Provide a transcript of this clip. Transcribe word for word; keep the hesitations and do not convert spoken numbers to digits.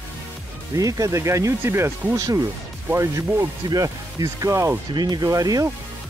Вика, догоню тебя, скушаю. Спанч Боб тебя искал. Тебе не говорил?